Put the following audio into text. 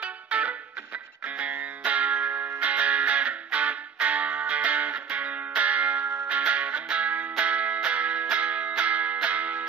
(no speech)